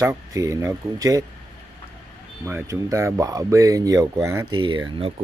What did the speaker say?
Sóc thì nó cũng chết, mà chúng ta bỏ bê nhiều quá thì nó cũng.